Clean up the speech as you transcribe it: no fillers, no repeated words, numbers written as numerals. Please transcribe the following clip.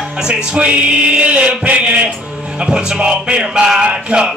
I said, squeal, little piggy, I put some more beer in my cup.